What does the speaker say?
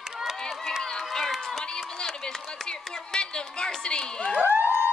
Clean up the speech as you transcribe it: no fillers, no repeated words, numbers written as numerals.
And kicking off our 20 and below division, let's hear it for Mendham Varsity.